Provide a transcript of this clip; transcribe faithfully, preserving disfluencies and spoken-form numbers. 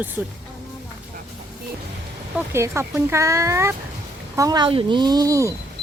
สุดๆ โอเค ขอบคุณครับ ห้องเราอยู่นี่